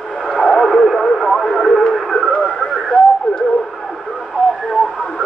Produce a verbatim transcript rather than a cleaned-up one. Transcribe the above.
Ok, Charlie, on va regarder deux cinq zéro cinq, deux cinq zéro cinq.